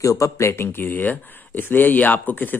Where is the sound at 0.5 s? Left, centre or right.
Left.